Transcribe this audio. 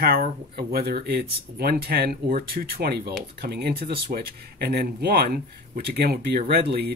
Power, whether it's 110 or 220 volt coming into the switch, and then 1, which again would be a red lead.